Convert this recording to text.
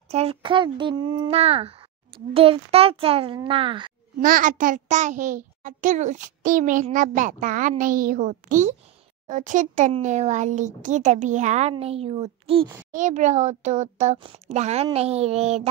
चरखर दिन्ना दिरता चरना ना अथरता है। आखिर उसकी मेहनत बेकार नहीं होती, तो तनने वाली की तभी हार नहीं होती। रहो तो ध्यान नहीं रहेगा।